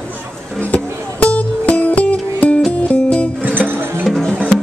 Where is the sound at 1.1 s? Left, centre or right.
Left.